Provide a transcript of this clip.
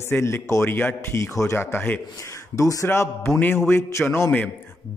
से लिकोरिया ठीक हो जाता है। दूसरा, बुने हुए चनों में।